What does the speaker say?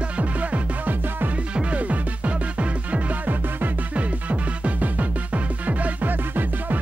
That's the threat, Autarky crew. Coming through live at the Ritzy. See those messages coming.